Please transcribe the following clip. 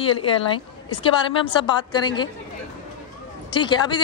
Airline, इसके बारे में हम सब बात करेंगे, ठीक है। अभी।